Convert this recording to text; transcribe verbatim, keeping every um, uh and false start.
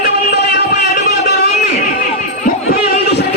వందల యాభై అడుగుల దూరాన్ని ముప్పై ఐదు.